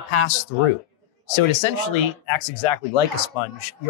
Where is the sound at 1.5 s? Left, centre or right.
Left.